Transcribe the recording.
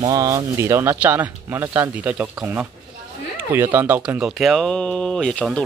Mà đi đâu nó cha nè, mà nó cha đi đâu cho khổng nó. Cô giờ tao tao cần cầu theo, giờ chọn.